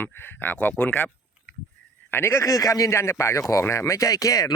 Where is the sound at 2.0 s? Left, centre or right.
Left.